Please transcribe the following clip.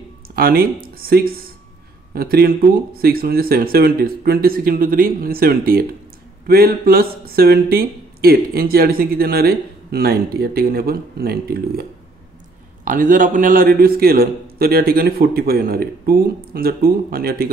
आणि 6, 3 इंटू 6 म्हणजे 7, 70, 26 इंटू 3 म्हणजे 78. 12 प्लस 78 यांची ॲडिशन किती येणार आहे? 90. या ठिकाणी आपण 90 लिहूया. आणि जर आपण याला रिड्यूस केलं तर या ठिकाणी 45 येणार आहे. 2 म्हणजे 2 आणि या ठिकाणी.